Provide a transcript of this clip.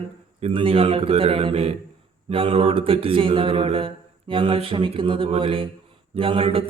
ഇന്ന് ഞങ്ങൾക്ക് തരണമേ. ഞങ്ങളോട് തെറ്റ് ചെയ്യുന്നവരോട് ഞങ്ങൾ ക്ഷമിക്കുന്നത് പോലെ ഞങ്ങളുടെ